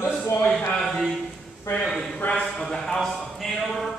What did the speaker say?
This wall you have the frame of the crest of the House of Hanover.